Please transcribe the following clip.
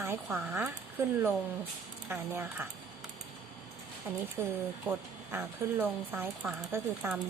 ายขวาขึ้นลงเนี่ยค่ะ อันนี้คือกดขึ้นลงซ้ายขวาก็คือตาม